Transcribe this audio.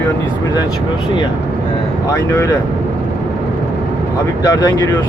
İzmir'den çıkıyorsun ya. He. Aynı öyle. Habiblerden geliyorsun.